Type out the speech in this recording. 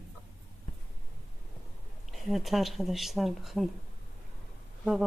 Evet arkadaşlar, bakın. Baba.